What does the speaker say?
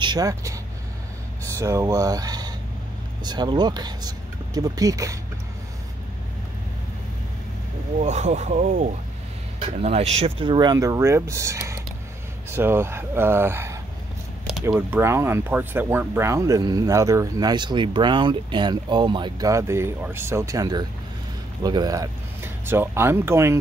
Checked. So let's have a look. Let's give a peek. Whoa. And then I shifted around the ribs so it would brown on parts that weren't browned, and now they're nicely browned, and oh my God, they are so tender. Look at that. So I'm going